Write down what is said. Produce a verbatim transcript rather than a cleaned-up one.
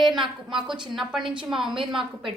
నాకు మాకు చిన్నప్పటి నుంచి మా మమ్మీ మాకు.